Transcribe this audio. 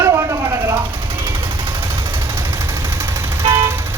ஓட்ட மாட்டேங்கிறான்.